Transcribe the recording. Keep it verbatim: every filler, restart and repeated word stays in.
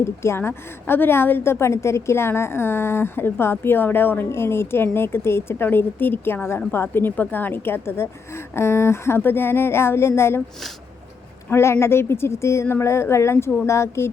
ഇരിക്കുകയാണ്. അപ്പോൾ രാവിലത്തെ പണിത്തിരക്കിലാണ്. പാപ്പിയോ അവിടെ ഉറങ്ങി എണീറ്റ് എണ്ണയൊക്കെ തേച്ചിട്ട് അവിടെ ഇരുത്തിയിരിക്കുകയാണ്. അതാണ് പാപ്പിനെ ഇപ്പോൾ കാണിക്കാത്തത്. അപ്പോൾ ഞാൻ രാവിലെ എന്തായാലും ഉള്ള എണ്ണ തേപ്പിച്ചിരുത്തി നമ്മൾ വെള്ളം ചൂടാക്കി.